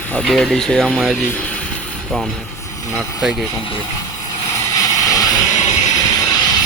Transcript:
આ બે અડી છે, આમાં હજી કામ છે, નટ થઈ ગઈ કમ્પ્લીટ.